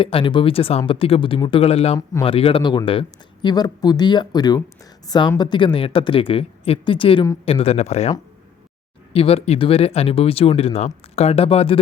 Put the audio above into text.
അനുഭവിച്ച സാമ്പത്തിക ബുദ്ധിമുട്ടുകളെല്ലാം മറികടന്നുകൊണ്ട് ഇവർ പുതിയ ഒരു സാമ്പത്തിക നേട്ടത്തിലേക്ക് എത്തിച്ചേരും എന്ന് തന്നെ പറയാം. ഇവർ ഇതുവരെ അനുഭവിച്ചുകൊണ്ടിരുന്ന കടബാധ്യത.